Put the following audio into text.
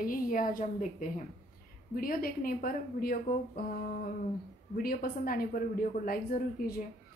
ये आज हम देखते हैं। वीडियो देखने पर वीडियो पसंद आने पर वीडियो को लाइक ज़रूर कीजिए।